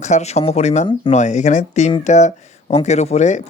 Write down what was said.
সমপরিমাণ নয়। এখানে তিনটা অঙ্কের উপরে।